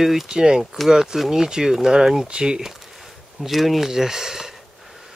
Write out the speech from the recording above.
11年9月27日12時です。